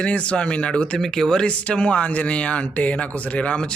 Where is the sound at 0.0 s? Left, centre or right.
Centre.